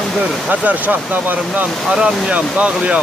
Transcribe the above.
Xəzər şah damarımdan aranmayan, dağlıyam.